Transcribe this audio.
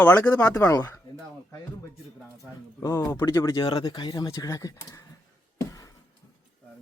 வழக்குது பார்த்து வாங்க. அவங்க கயிறும் வச்சிருக்கிறாங்க பாருங்க. ஓ, பிடிச்சி பிடிச்சி வர்றது கயிறு வச்சு கிடக்கு.